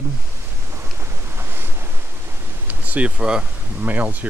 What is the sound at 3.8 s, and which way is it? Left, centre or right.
Speech, right.